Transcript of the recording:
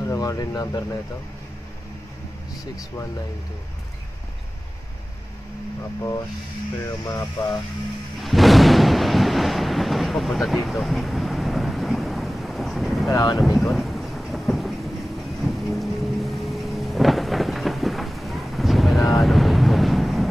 Ano nga rin number na ito? 6192. Tapos, ito yung mapa. Papunta dito. Kailangan umikot. So, kailangan umikot.